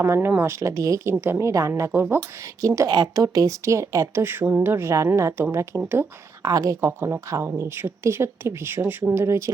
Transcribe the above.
সামান্য মশলা দিয়েই কিন্তু আমি রান্না করব। কিন্তু এত টেস্টি আর এত সুন্দর রান্না তোমরা কিন্তু আগে কখনো খাওনি। সত্যি সত্যি ভীষণ সুন্দর হয়েছিল।